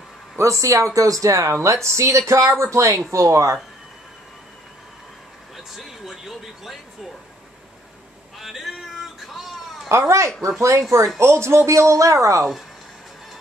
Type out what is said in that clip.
We'll see how it goes down. Let's see the car we're playing for. Let's see what you'll be playing for. A new car! Alright, we're playing for an Oldsmobile Alero.